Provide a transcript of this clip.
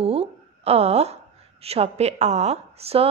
অহ, সপে আ, স।